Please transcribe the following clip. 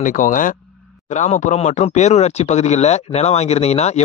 பண்ணிக்கோங்க. கிராமப்புறம் மற்றும் பேரூராட்சி பகுதிகளில் நிலம் வாங்கியிருந்தீங்கன்னா.